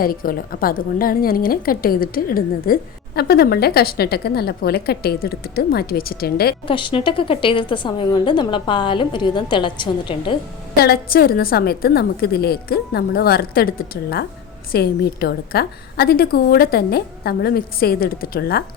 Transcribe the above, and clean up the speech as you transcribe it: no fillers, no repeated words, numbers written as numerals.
ആയിരിക്കുമല്ലോ. അപ്പോൾ അതുകൊണ്ടാണ് ഞാനിങ്ങനെ കട്ട് ചെയ്തിട്ട് ഇടുന്നത്. അപ്പോൾ നമ്മളുടെ കഷ്ണട്ടൊക്കെ നല്ലപോലെ കട്ട് ചെയ്തെടുത്തിട്ട് മാറ്റി വെച്ചിട്ടുണ്ട്. കഷ്ണട്ടൊക്കെ കട്ട് ചെയ്തെടുത്ത സമയം കൊണ്ട് നമ്മളെ പാലും ഒരുവിധം തിളച്ച് വന്നിട്ടുണ്ട്. തിളച്ച് വരുന്ന സമയത്ത് നമുക്കിതിലേക്ക് നമ്മൾ വറുത്തെടുത്തിട്ടുള്ള സേമിയ ഇട്ട് കൊടുക്കുക. അതിന്റെ കൂടെ തന്നെ നമ്മൾ മിക്സ് ചെയ്തെടുത്തിട്ടുള്ള